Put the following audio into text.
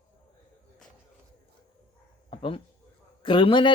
അപ്പം ക്രിമിനൽ.